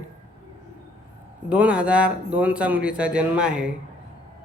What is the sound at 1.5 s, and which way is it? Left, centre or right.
Speech, centre.